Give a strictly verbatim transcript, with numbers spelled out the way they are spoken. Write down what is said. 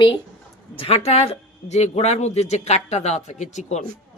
আমি ঝাঁটার যে গোড়ার মধ্যে যে কাঠটা দেওয়া থাকে চিকন।